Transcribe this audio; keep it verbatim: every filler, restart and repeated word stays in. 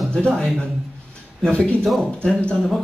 Diven. Men jag fick inte upp den utan det var.